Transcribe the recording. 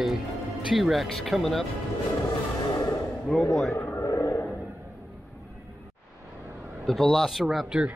T-Rex coming up. Oh boy. The Velociraptor.